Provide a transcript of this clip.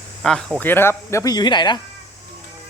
อ่ะโอเคนะครับ เดี๋ยวพี่อยู่ที่ไหนนะ